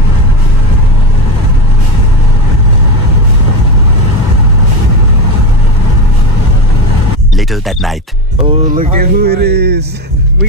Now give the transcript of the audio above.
Later that night. Oh, look at who it is. We